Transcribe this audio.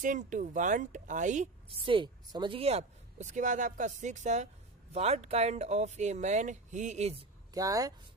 To what I say. समझ गए आप। उसके बाद आपका 6 है, what kind of a man he is. क्या है?